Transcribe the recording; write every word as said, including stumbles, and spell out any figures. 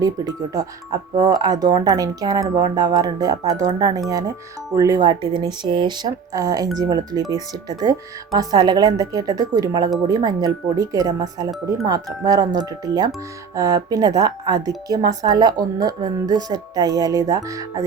പിടിക്കും കേട്ടോ. അപ്പോൾ അതുകൊണ്ടാണ് എനിക്കങ്ങനെ അനുഭവം ഉണ്ടാവാറുണ്ട്. അപ്പോൾ അതുകൊണ്ടാണ് ഞാൻ ഉള്ളി വാട്ടിയതിന് ശേഷം ഇഞ്ചി വെളുത്തുള്ളി പേസ്റ്റ് ഇട്ടത്. മസാലകൾ എന്തൊക്കെയാണ് ഇട്ടത്? കുരുമുളക് പൊടി, മഞ്ഞൾപ്പൊടി, ഗരം മസാലപ്പൊടി മാത്രം, വേറെ ഒന്നും ഇട്ടിട്ടില്ല. പിന്നെ ഇതാ അതിക്ക് മസാല ഒന്ന് വെന്ത് സെറ്റായാൽ ഇതാ.